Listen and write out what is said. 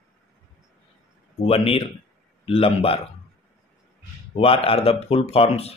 Vernier lumbar. What are the full forms?